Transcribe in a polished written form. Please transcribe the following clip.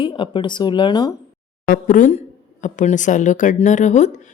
आपण सोलाणं वापरून आपण सालं काढणार आहोत.